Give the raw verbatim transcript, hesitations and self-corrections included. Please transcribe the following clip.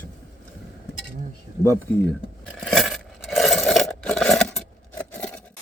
Бабки є.